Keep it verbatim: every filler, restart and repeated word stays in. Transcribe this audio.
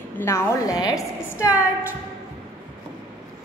Now let's start.